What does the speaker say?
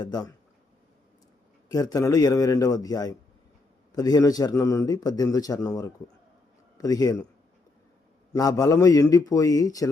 చేద్దాం. కీర్తనలు 22వ అధ్యాయం 15వ చరణం నుండి 18వ చరణం వరకు. 15. నా బలము ఎండిపోయి.